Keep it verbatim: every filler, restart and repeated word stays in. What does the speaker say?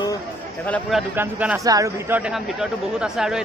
এইফালে পুৰা দোকান চোকান আছে আৰু ভিতৰত দেখাম, ভিতৰতো বহুত আছে আৰু।